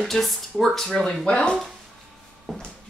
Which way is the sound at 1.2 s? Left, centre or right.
Left.